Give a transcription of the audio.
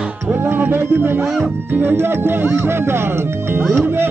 Wulaŋ bɛ ji̱ liŋɛ ci nɛ jɛ kuäär ji̱ kɛn dɔr. Wunɛ.